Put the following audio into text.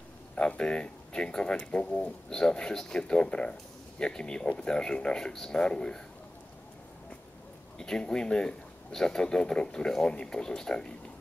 Aby dziękować Bogu za wszystkie dobra, jakimi obdarzył naszych zmarłych, i dziękujmy za to dobro, które oni pozostawili.